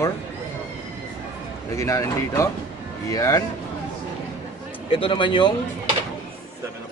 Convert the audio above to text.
Lagyan natin dito. Yan. Ito naman yung